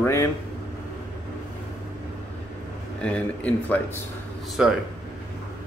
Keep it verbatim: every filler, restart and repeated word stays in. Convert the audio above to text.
Ram and inflates. So.